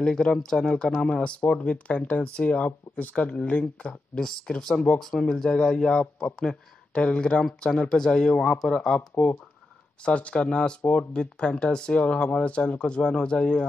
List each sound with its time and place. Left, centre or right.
0.0 s speech: centre
9.1 s speech: left